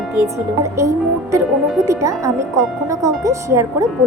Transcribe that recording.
দিয়েছিল। আর এই মুহূর্তের অনুভূতিটা আমি কখনো কাউকে শেয়ার করে।